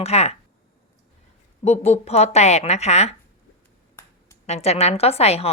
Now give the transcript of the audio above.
ค่ะ บุบๆพอแตกนะคะ หลังจากนั้นก็ใส่หอ